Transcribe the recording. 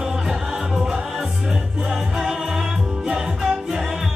かも忘れて。 Yeah, yeah.